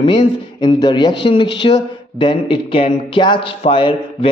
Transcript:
Remains in the reaction mixture, then it can catch fire.